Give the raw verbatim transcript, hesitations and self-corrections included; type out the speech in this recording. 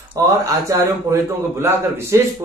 और आचार्यों पुरोहितों को बुलाकर विशेष।